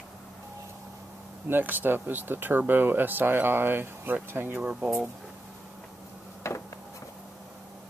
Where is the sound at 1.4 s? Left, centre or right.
Right.